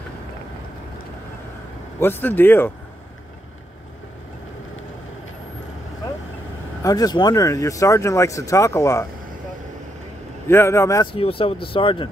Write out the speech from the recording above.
What's the deal? Huh? I'm just wondering, your sergeant likes to talk a lot. Yeah, no, I'm asking you what's up with the sergeant.